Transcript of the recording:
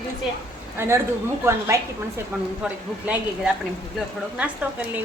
છે અને અડધું મૂકવાનું બાકી પણ છે, પણ થોડીક ભૂખ લાગી ગઈ, આપણે એમ થયું, થોડોક નાસ્તો કરી લેવી.